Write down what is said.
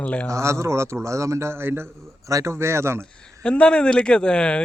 അത് റോഡ് അത്രേ ഉള്ളൂ. അത് നമ്മുടെ അതിന്റെ right of way അതാണ്. എന്താണ് ഇതിലേക്ക്?